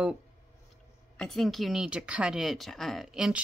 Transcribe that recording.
I think you need to cut it an inch.